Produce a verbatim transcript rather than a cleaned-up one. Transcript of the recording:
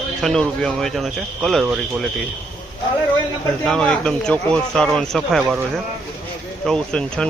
છન્નું રૂપિયામાં વેચાણો છે. કલરવાળી ક્વોલિટી છે. દાણો એકદમ ચોખ્ખો, સારો અને સફાઈવાળો છે. ચૌદસો ને છન્નું.